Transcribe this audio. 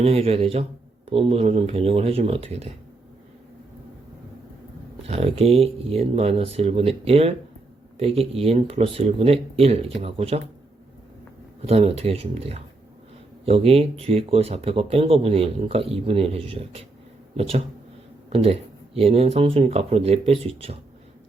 변형해줘야 되죠? 부분분수로 좀 변형을 해주면 어떻게 돼? 자, 여기 2n-1분의 1 빼기 2n 플러스 1분의 1 이렇게 바꾸죠? 그 다음에 어떻게 해주면 돼요? 여기 뒤에 거에서 앞에 거 뺀 거 분의 1, 그러니까 2분의 1 해주죠, 이렇게. 맞죠? 근데 얘는 상수니까 앞으로 내뺄 수 있죠.